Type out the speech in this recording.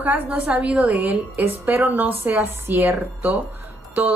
No he sabido de él, espero no sea cierto todo.